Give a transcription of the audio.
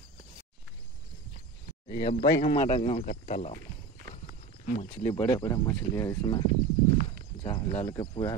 ये भाई हमारा गांव का तालाब, मछली बड़े बड़े मछली है इसमें, जाल डाल के पूरा।